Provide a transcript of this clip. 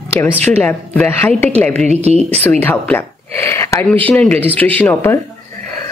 Chemistry lab व hi tech library की सुविधा उपलब्ध। Admission and registration offer.